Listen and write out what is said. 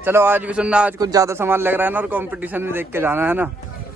चलो आज भी सुनना, आज कुछ ज्यादा सामान लग रहा है ना, और कंपटीशन भी देख के जाना है ना।